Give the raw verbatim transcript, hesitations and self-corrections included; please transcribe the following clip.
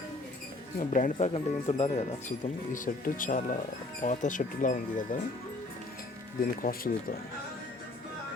Brand pack అంటే ఎంత ఉండాలి కదా, చూద్దాం. ఈ షర్టు చాలా పాత షర్టులా ఉంది కదా, దీని కాస్ట్ చూద్దాం.